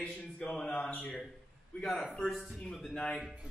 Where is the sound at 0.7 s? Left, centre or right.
Left.